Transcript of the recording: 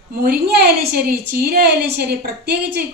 മുരിങ്ങ ആയാലും ശരി, ചീര ആയാലും ശരി, പ്രത്യേകിച്ച്.